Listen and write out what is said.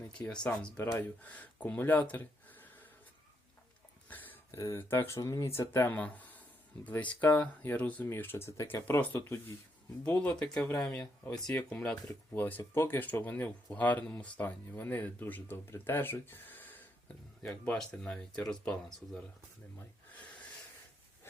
Я сам збираю акумулятори. Так що мені ця тема близька, я розумію, що це таке. Просто тоді було таке время, оці акумулятори купувалися. Поки що вони в гарному стані, вони дуже добре держать. Як бачите, навіть розбалансу зараз немає.